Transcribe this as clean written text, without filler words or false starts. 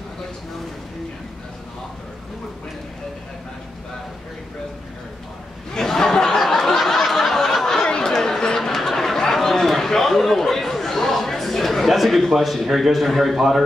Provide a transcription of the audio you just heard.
I'd like to know your opinion as an author. Who would win in a head-to-head magical battle, Harry Dresden or Harry Potter? Harry Dresden. That's a good question. Harry Dresden or Harry Potter?